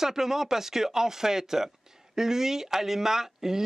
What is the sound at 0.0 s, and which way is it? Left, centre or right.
Speech, centre.